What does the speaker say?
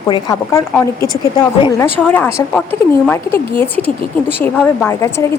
করে খাবো, কারণ অনেক কিছু খেতে হবে। খুলনা শহরে আসার পর থেকে নিউ মার্কেটে গিয়েছি ঠিকই, কিন্তু সেইভাবে বার্গার ছাড়া।